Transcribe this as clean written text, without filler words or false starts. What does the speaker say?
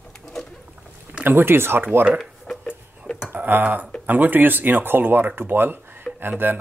I'm going to use hot water. I'm going to use cold water to boil, and then